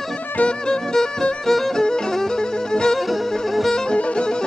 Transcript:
(no speech)